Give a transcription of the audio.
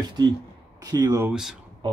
50 kilos.